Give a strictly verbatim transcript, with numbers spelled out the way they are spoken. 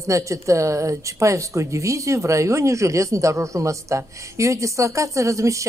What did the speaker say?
Значит, Чапаевскую дивизию в районе железнодорожного моста. Ее дислокация размещалась.